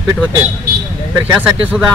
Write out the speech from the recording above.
होते, तर ह्यासाठी सुद्धा.